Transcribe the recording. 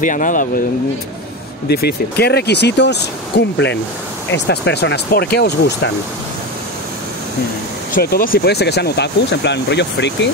Nada, pues difícil. ¿Qué requisitos cumplen estas personas? ¿Por qué os gustan? Sobre todo si puede ser que sean otakus, en plan rollo friki.